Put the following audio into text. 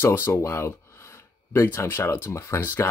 So, so wild. Big time shout out to my friend Scott.